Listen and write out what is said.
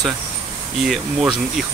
И можно их.